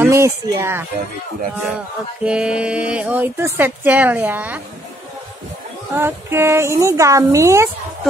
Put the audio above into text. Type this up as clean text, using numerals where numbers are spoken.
Gamis ya. Dan ukurannya. Oh, oke. Oh, itu set gel ya. Oke, ini gamis.